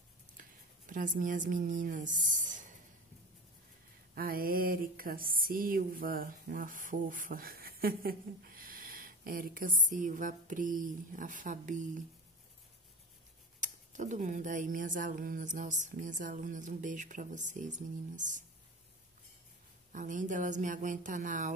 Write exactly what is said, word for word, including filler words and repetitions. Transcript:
Para as minhas meninas, a Érica Silva, uma fofa. Érica Silva, a Pri, a Fabi. Todo mundo aí, minhas alunas, nossa, minhas alunas, um beijo pra vocês, meninas. Além delas me aguentar na aula,